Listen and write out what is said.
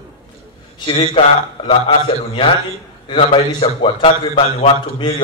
Shirika la Afya Duniani linabainisha kuwa takriban watu milioni